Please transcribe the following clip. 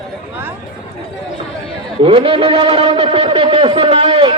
8వ రౌండ్ పూర్తి చేస్తున్నాయి.